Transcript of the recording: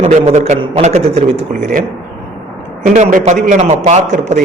என்னுடைய முதற்கண் வணக்கத்தை தெரிவித்துக் கொள்கிறேன். இன்று நம்முடைய பதிவில் நம்ம பார்க்க இருப்பது